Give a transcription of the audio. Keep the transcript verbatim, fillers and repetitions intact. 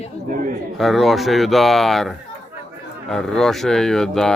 Хороший удар. Хороший удар.